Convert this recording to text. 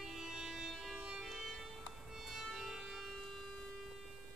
(no speech)